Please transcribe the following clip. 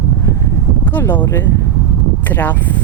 Kolory traw.